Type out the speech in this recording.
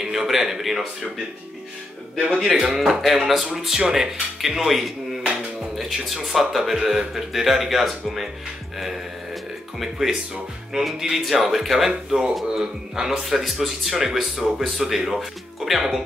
In neoprene per i nostri obiettivi. Devo dire che è una soluzione che noi, eccezione fatta per dei rari casi come questo, non utilizziamo, perché avendo a nostra disposizione questo telo, copriamo con